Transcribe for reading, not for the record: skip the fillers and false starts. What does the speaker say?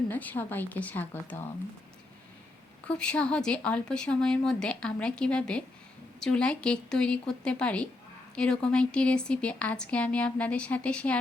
সবাইকে স্বাগতম। খুব সহজে অল্প সময়ের মধ্যে আমরা কিভাবে চুলায় কেক তৈরি করতে পারি, এরকম একটি রেসিপি আজকে আমি আপনাদের সাথে শেয়ার।